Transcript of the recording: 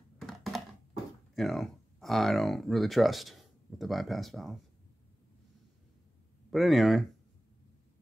You know, I don't really trust with the bypass valve. But anyway.